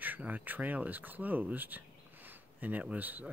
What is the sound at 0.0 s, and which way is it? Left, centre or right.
Speech, right.